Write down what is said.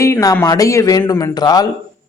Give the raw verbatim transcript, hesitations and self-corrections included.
நாம் அடைய வேண்டும் என்றால்.